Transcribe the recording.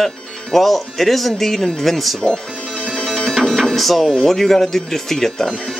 Well, it is indeed invincible. So, what do you gotta do to defeat it then?